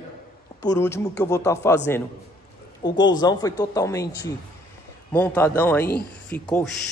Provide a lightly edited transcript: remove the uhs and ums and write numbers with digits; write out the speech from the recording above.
Por último, o que eu vou estar fazendo? O golzão foi totalmente montadão aí, ficou.